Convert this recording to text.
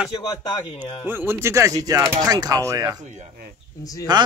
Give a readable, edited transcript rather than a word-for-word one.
小可打去尔。阮这个是食炭烤的啊。哈？